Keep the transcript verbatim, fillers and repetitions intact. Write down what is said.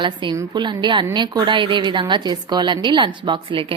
Simple అండి. అన్నీ కూడా ఇదే విధంగా చేసుకోవాలండి లంచ్ బాక్స్లకి.